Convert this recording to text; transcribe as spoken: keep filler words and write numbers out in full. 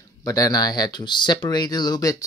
But then I had to separate it a little bit.